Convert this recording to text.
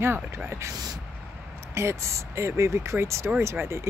Out, right? We create stories, right?